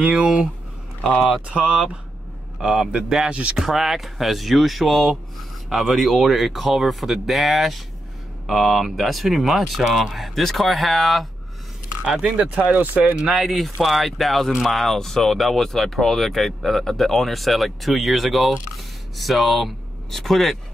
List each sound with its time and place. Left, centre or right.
0.1 s speech: right
1.5 s speech: centre
3.5 s speech: centre
12.3 s speech: right
13.2 s speech: centre